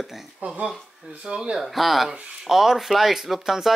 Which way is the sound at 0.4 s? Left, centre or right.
Right.